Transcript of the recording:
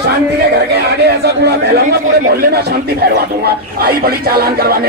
शांति के घर के आगे ऐसा कूड़ा फैलाऊंगा, पूरे मोहल्ले में शांति फैलवा दूंगा। आई बड़ी चालान करवाने।